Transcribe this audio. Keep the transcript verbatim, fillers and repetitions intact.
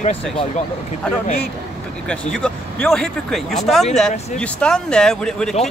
Aggressive while you got little kids. I don't need aggression. You got, you're a hypocrite. You stand there. You stand there with with a kid.